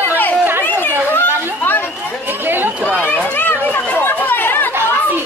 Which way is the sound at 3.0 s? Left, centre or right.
Left.